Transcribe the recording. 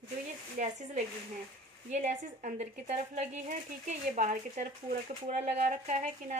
जो ये लेसेस लगी हैं, ये लेसेस अंदर की तरफ लगी है, ठीक है। ये बाहर की तरफ पूरा का पूरा लगा रखा है किनारा।